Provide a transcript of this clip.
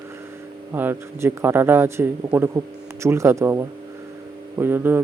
আর যে কাঁটাটা আছে ওখানে খুব চুলকাতো আমার, ওই জন্য।